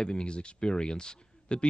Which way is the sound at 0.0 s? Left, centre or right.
Left.